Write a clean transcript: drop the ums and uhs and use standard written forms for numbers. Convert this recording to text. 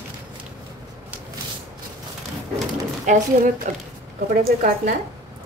ऐसे हमें कपड़े पे काटना है।